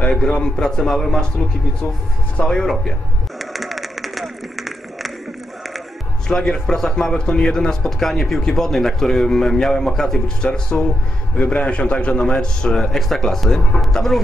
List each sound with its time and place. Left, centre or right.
0.1 s a man's voice: centre
2.3 s speech: centre
2.6 s a man's voice: centre
3.3 s a sound: centre
6.2 s a man's voice: centre